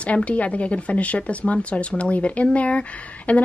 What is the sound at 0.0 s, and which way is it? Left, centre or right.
A woman's voice, left.